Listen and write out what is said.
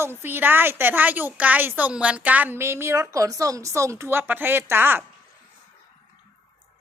ส่งฟรีได้ แต่ถ้าอยู่ไกลส่งเหมือนกัน มีรถขนส่งส่งทั่วประเทศจ้า